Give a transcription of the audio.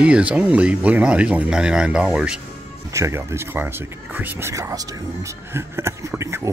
He is only, believe it or not, he's only $99. Check out these classic Christmas costumes. That's pretty cool.